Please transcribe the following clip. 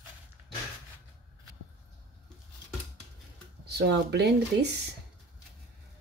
So I'll blend this.